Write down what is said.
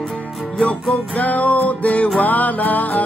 横顔で笑。